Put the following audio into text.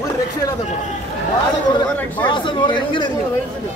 ഒരു രക്ഷയില്ലാത്ത പടം. മാസം എന്ന് പറഞ്ഞാൽ എങ്ങനെ ഇരിക്കും?